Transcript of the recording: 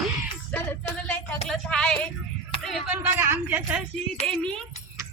चल चल, लय थकलंच आहे. तुम्ही पण बघा आमच्या सरशी त्यांनी.